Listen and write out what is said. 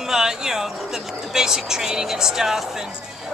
You know, the basic training and stuff, and